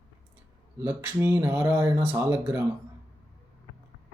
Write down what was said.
Lakshminarayana Saligrama.